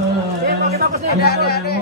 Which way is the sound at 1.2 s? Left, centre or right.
Left.